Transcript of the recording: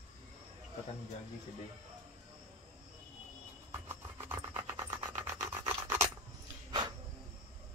पता नहीं जागी से दे।